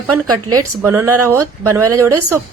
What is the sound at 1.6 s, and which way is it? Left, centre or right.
Speech, right.